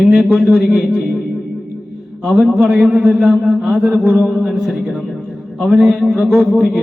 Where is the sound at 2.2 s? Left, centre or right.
Centre.